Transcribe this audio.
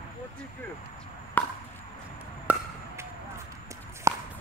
4-2-2.